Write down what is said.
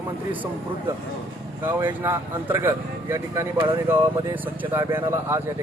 मुख्यमंत्री समृद्ध गाव योजना अंतर्गत या ठिकाणी भाळवणी गावामध्ये स्वच्छता अभियानाला आज या ठिकाणी.